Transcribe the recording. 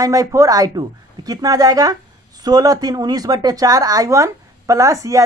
9/4 I2। तो कितना आ जाएगा 16 3 19/4 I1 plus ये।